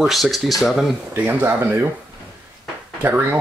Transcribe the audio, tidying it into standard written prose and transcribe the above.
467 Danz Avenue, Kettering,